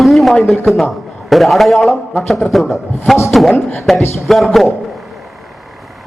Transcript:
കുഞ്ഞുമായി നിൽക്കുന്ന ഒരു അടയാളം നക്ഷത്രത്തിലുണ്ട്. First one, that is Virgo.